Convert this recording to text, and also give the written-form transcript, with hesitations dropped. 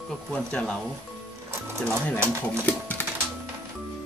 ก็ควรจะเหลา ให้แหลมคม